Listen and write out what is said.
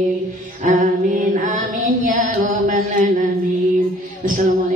Amin amin ya rabbal alamin. Assalamualaikum.